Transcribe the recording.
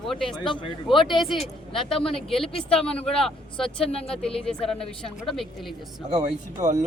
ఓటేస్తాం, ఓటేసి లతమ్మని గెలిపిస్తామని కూడా స్వచ్ఛందంగా తెలియజేశారన్న విషయాన్ని కూడా మీకు తెలియజేస్తున్నాం. వైసీపీ వాళ్ళు.